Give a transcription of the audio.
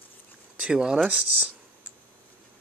Two Honests.